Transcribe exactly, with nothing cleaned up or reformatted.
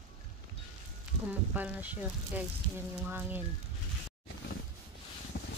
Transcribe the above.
Kumapal na siya guys. Yan yung hangin.